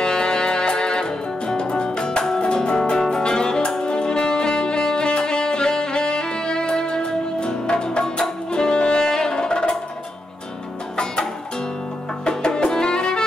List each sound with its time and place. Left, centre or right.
0.0 s music: left
9.1 s music: left
12.3 s music: left